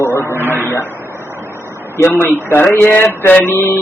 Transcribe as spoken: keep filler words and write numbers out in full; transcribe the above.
போதுமையா, எம்மை கரையேற்ற நீ.